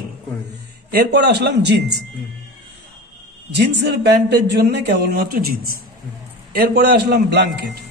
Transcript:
করে দিন। এরপর আসলাম জিন্স। জিন্সের প্যান্টের জন্য কেবলমাত্র জিন্স। এরপরে আসলাম ব্ল্যাঙ্কেট।